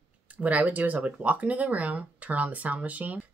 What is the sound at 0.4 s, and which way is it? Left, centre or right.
Speech, right.